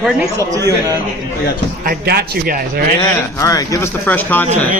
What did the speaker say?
It's up to you, man. I got you. I got you guys, all right? Yeah, all right. Give us the fresh content.